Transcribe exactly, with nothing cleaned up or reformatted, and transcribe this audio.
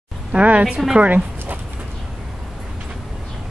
All right, it's recording.